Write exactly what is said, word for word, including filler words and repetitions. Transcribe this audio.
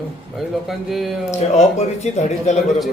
मागीर लोकांचे ते अपरिचीत हाडीत जाल्यार बरें.